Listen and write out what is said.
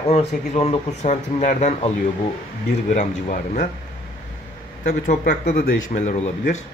18-19 santimlerden alıyor bu 1 gram civarını. Tabi toprakta da değişmeler olabilir.